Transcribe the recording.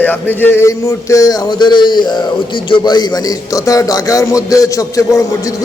আপনি যে এই মুহূর্তে আমাদের এই ঐতিহ্যবাহী মানে তথা ঢাকার মধ্যে সবচেয়ে বড় মসজিদ।